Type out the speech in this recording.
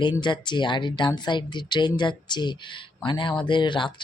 যাচ্ছে, আর ডান সাইড দিয়ে ট্রেন যাচ্ছে। মানে আমাদের রাত।